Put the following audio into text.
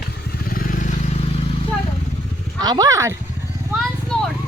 চলো। আবার। Once more.